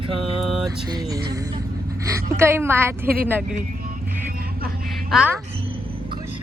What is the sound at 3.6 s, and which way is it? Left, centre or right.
Vehicle, right.